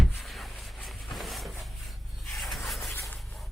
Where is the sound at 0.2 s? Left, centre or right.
Centre.